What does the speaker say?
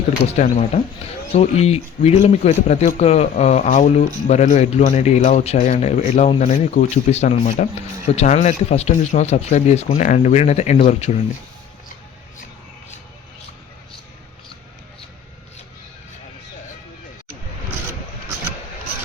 ఇక్కడికి వస్తాయి అనమాట. సో ఈ వీడియోలో మీకు అయితే ప్రతి ఒక్క ఆవులు, బర్రెలు, ఎడ్లు అనేవి ఎలా వచ్చాయి అండ్ ఎలా ఉందనేది మీకు చూపిస్తాను అనమాట. సో ఛానల్ అయితే ఫస్ట్ టైం చూసిన వాళ్ళు సబ్స్క్రైబ్ చేసుకోండి అండ్ వీడియోని అయితే ఎండ్ వరకు చూడండి.